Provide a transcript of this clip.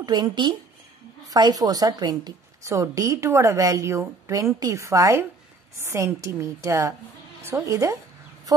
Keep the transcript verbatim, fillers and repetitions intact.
Twenty five fours are twenty. So D டூவோட value twenty five centimetre. So இது.